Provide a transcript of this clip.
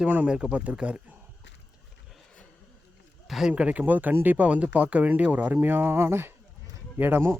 சிவனும் மேற்க பார்த்துருக்காரு. டைம் கிடைக்கும்போது கண்டிப்பாக வந்து பார்க்க வேண்டிய ஒரு அருமையான இடமும்.